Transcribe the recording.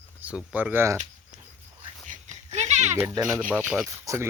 సూపర్గా గడ్డి అనేది బాగా పచ్చగా.